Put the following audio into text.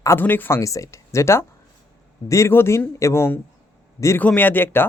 আধুনিক ফাঙ্গিসাইড, যেটা দীর্ঘদিন এবং দীর্ঘমেয়াদী একটা।